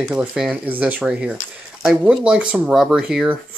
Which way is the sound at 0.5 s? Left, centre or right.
Centre.